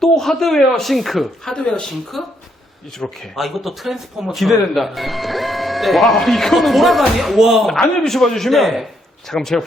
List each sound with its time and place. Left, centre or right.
0.0 s speech: centre
0.9 s speech: centre
1.5 s speech: left
2.1 s speech: centre
3.0 s speech: left
3.3 s speech: centre
7.3 s speech: centre
7.7 s speech: centre
8.4 s speech: centre
9.3 s speech: centre